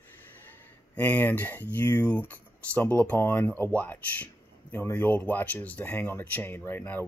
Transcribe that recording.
And you stumble upon a watch, you know, the old watches that hang on a chain, right? Not a